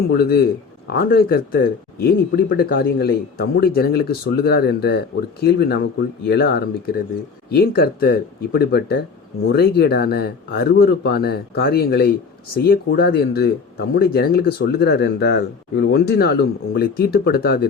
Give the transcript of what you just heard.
பொழுது ஆண்டவராகிய கர்த்தர் ஏன் இப்படிப்பட்ட காரியங்களை தம்முடைய ஜனங்களுக்கு சொல்லுகிறார் என்ற ஒரு கேள்வி நமக்குள் எழ ஆரம்பிக்கிறது. ஏன் கர்த்தர் இப்படிப்பட்ட முறைகேடான அருவருப்பான காரியங்களை செய்யக்கூடாது என்று தம்முடைய ஜனங்களுக்கு சொல்லுகிறார் என்றால், இவள் ஒன்றினாலும் உங்களை தீட்டுப்படுத்தாது.